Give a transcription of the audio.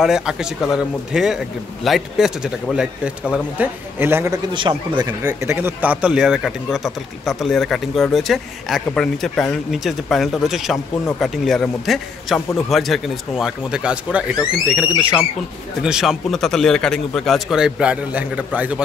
আকাশি কালারের মধ্যে লাইট পেস্ট, যেটাকে বলে লাইট পেস্ট কালারের মধ্যে এই লেহেঙ্গাটা কিন্তু সম্পূর্ণ দেখেন, এটা কিন্তু তাতাল লেয়ারে কাটিং করা, তাতাল লেয়ারে কাটিং করা রয়েছে। একেবারে নিচে যে প্যানেলটা রয়েছে সম্পূর্ণ কাটিং লেয়ারের মধ্যে, সম্পূর্ণ হোয়াইট ঝাড়খান্ড স্টোন ওয়ার্কের মধ্যে কাজ করা। এটাও কিন্তু এখানে কিন্তু সম্পূর্ণ তাতাল লেয়ারের কাটিং উপরে কাজ করা। এই ব্রাইডাল লেহেঙ্গাটার প্রাইস।